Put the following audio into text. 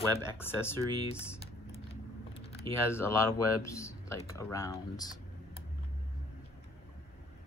Web accessories. He has a lot of webs like around.